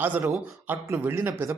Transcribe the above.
అతడు అట్లు వెళ్ళిన పిదప.